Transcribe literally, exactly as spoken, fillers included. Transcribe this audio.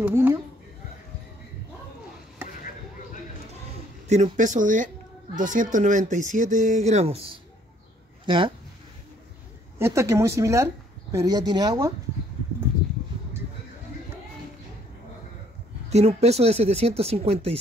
Aluminio. Tiene un peso de doscientos noventa y siete gramos. ¿Ya? Esta que es muy similar, pero ya tiene agua. Tiene un peso de setecientos cincuenta y